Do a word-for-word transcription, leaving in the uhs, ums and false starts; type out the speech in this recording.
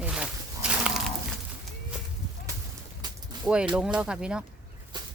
นี่ค่ะ กล้วยลงแล้วค่ะพี่น้อง